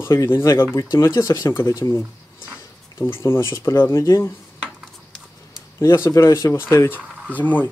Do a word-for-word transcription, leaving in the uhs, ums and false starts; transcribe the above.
Видно. Не знаю, как будет в темноте совсем, когда темно. Потому что у нас сейчас полярный день. Но я собираюсь его ставить зимой.